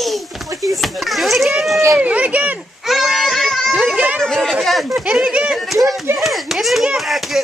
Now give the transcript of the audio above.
Please. Do it again. Do it again. Do it again. Hit it again. Hit it again. Do it again. Hit it again.